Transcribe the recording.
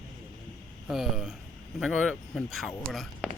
เออ มันก็มันเผาเนาะ